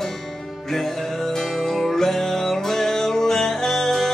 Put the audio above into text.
ララララ。